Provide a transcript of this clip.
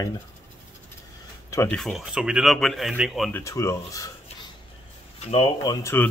24. So we did not win anything on the $2. Now on to